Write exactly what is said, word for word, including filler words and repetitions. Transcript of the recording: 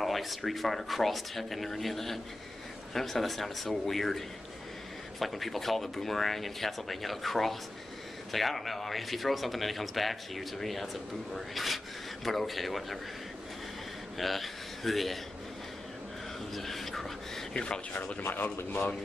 Like Street Fighter Cross Tekken or any of that. I always thought that sounded so weird. It's like when people call the boomerang in Castlevania a cross. It's like, I don't know. I mean, if you throw something and it comes back to you, to me, that's a boomerang. But okay, whatever. Uh, yeah. You're probably tired of looking at my ugly mug.